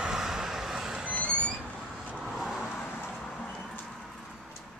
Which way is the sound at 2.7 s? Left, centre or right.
Left.